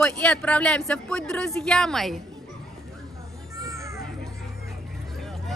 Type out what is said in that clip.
И отправляемся в путь, друзья мои.